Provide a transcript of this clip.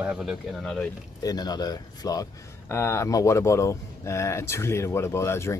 Have a look in another vlog. I have my water bottle, a 2-liter water bottle. I drink.